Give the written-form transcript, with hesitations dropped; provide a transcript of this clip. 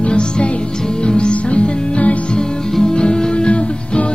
You'll say or do something nice soon, oh, before.